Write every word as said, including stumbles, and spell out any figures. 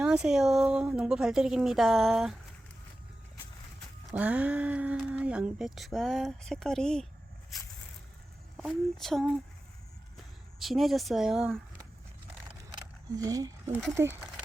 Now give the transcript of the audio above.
안녕하세요. 농부 발들이기입니다. 와, 양배추가 색깔이 엄청 진해졌어요. 이제 근데.